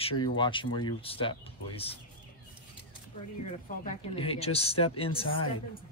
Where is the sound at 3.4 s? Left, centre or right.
Centre.